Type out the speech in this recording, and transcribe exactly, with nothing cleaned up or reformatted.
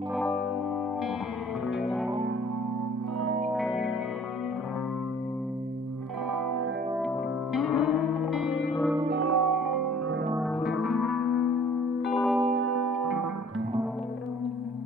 (no speech)